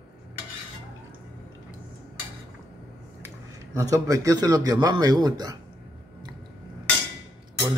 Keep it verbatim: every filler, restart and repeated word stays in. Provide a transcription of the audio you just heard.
La sopa de queso es lo que más me gusta. Bueno.